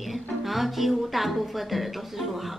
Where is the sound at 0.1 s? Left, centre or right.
Centre.